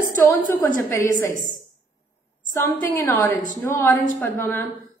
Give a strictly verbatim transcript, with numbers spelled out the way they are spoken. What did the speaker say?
ஸ்டோன்ஸும் கொஞ்சம் பெரிய size. Something in orange. No orange, Padma ma'am.